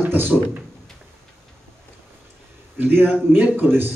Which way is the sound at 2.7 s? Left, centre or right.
Right.